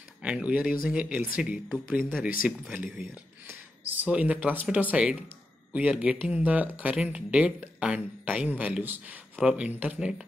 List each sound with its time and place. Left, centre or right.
0.2 s a woman's voice: right
1.9 s a woman's voice: right
2.4 s speech: centre
3.4 s a sound: right
4.1 s a woman's voice: right
9.4 s speech: centre